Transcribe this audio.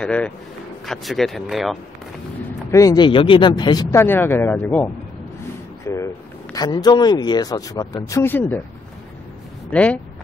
갖추게 됐네요. 그리고 이제 여기는 배식단이라 그래가지고 그 단종을 위해서 죽었던 충신들의